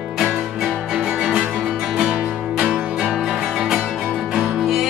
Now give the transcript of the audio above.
Не.